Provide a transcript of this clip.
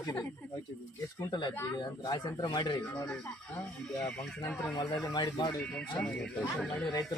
ಹಾಕಿದ್ದೀವಿ. ಎಷ್ಟು ಕ್ವಿಂಟಲ್ ಆಯ್ತು ಈಗ ಅಂತ ರಾಶಿ ಅಂತ ಮಾಡಿರಿ ಈಗ? ಈಗ ಫಂಕ್ಷನ್ ಅಂತ ನಿಮ್ಮ ಹೊಲದಲ್ಲಿ ಮಾಡಿದ್ವಿ. ಮಾಡಿ, ಫಂಕ್ಷನ್. ಮಾಡಿ ರೈತರು.